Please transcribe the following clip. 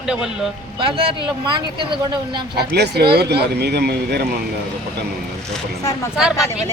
ఉండేవాళ్ళు. బజార్లో మాండ్ల కింద కూడా ఉన్నాం సార్. ఆ ప్లేస్ లో ఎవరిది? మాది మీదే, మీ దగ్గర ఉందా? పట్టణం ఉందా పేపర్లో? సార్, మాకు.